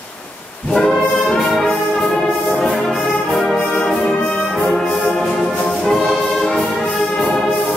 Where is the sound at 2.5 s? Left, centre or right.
Centre.